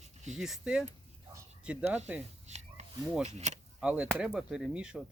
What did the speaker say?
Їсте, кидати можна, але треба перемішувати.